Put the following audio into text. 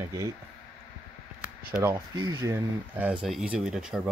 Negate. Shaddoll Fusion as an easy way to turbo.